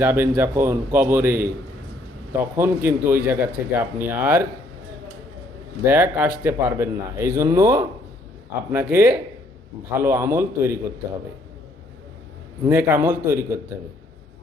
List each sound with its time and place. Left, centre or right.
0.0 s speech: centre
5.8 s speech: centre
12.6 s speech: centre